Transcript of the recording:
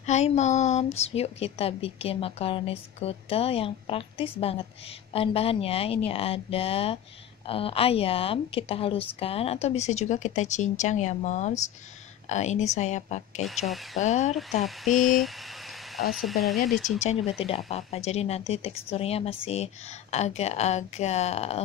Hai Moms, yuk kita bikin makaroni skutel yang praktis banget. Bahan-bahannya ini ada ayam, kita haluskan atau bisa juga kita cincang ya Moms. Ini saya pakai chopper, tapi sebenarnya dicincang juga tidak apa-apa. Jadi nanti teksturnya masih agak-agak